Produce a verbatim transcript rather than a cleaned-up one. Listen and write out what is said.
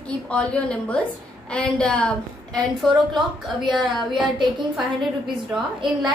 Keep all your numbers and uh, and four o'clock uh, we are we are taking five hundred rupees draw. In.